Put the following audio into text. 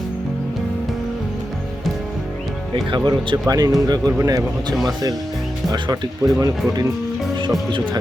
এই খাবার হচ্ছে পানি নোংরা করবে না এবং হচ্ছে মাছের সঠিক পরিমাণে প্রোটিন সব কিছু থাকবে।